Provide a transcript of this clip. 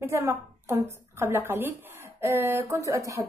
مثل ما قلت قبل قليل، كنت أتحدث.